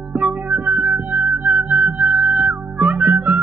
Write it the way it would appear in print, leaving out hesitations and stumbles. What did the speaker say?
(no speech)